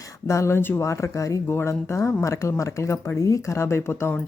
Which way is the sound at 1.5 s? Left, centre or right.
Left.